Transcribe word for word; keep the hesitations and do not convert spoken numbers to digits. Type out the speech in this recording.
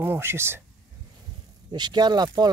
Frumos. Deci chiar la poala.